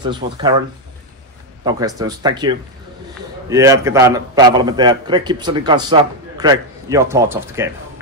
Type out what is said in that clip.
Questions for Karen? No questions. Thank you. Ja jatketaan päävalmentaja Greg Gibsonin kanssa. Greg, your thoughts of the game?